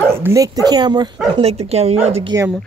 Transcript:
Lick the camera. Lick the camera. You want the camera.